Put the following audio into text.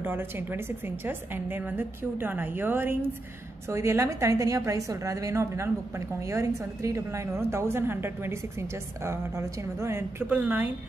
Dollar chain 26 inches. And then வந்து க்யூட்டான earrings. So இது எல்லாமே தனித்தனியாக ப்ரைஸ் சொல்கிறேன். அது வேணும் அப்படின்னாலும் புக் பண்ணிக்கோங்க. இயரிங்ஸ் வந்து 399 வரும். 1100 26 inches dollar chain வந்து. அண்ட் 999.